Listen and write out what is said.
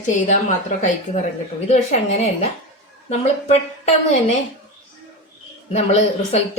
ചെയ്താൽ മാത്രമേ കൈക്ക് നിറം കിട്ടുള്ളൂ. ഇത് പക്ഷെ അങ്ങനെയല്ല, നമ്മൾ പെട്ടെന്ന് തന്നെ നമ്മൾ റിസൾട്ട്.